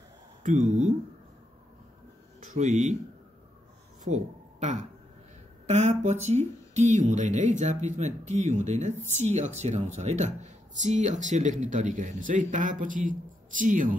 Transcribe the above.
2 3 4 ता। तापछि टी हुँदैन है, जापानिजमा टी हुँदैन, ची अक्षर आउँछ है त। ची अक्षर लेख्ने तरिका हेर्नुहोस् है, तापछि ची आउँछ।